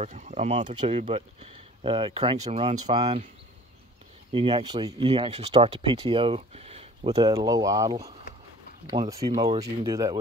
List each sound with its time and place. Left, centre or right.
0.0 s speech: right
4.3 s speech: centre